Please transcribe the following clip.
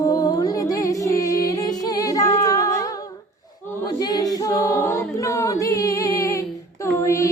দেশের সেরা, ও যে স্বপ্ন দিয়ে।